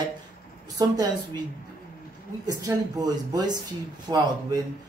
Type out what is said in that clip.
Sometimes we especially boys feel proud when